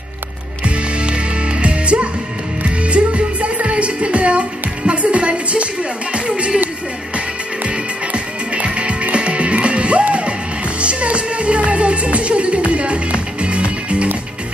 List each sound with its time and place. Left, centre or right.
1.0 s music: right
6.1 s speech: right
7.6 s music: right